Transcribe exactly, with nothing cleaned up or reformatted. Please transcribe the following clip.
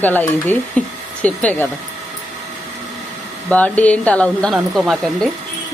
కళాయి ఇది చెప్పే కదా. బాండి ఏంటి అలా ఉందని అనుకోమాకండి.